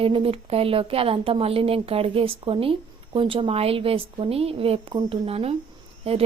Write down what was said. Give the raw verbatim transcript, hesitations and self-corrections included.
ఎండుమిరపకాయల్లోకి అదంతా మళ్ళీ నేను కడిగేసుకొని కొంచెం ఆయిల్ వేసుకొని వేపుకుంటున్నాను.